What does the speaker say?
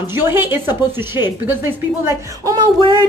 Your hair is supposed to shed, because there's people like, oh my word,